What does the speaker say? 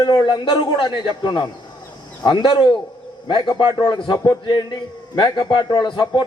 వాళ్ళందరూ కూడా నేను చెప్తున్నాను, అందరూ మేకపాటి వాళ్ళకి సపోర్ట్ చేయండి. మేకపాటి వాళ్ళ సపోర్ట్.